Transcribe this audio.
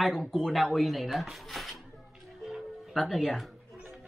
Hai con cua Na Uy này đó, tách nó ra.